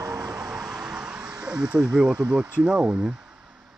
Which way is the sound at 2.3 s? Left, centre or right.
Right.